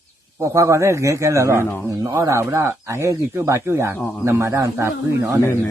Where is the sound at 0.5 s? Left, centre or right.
Right.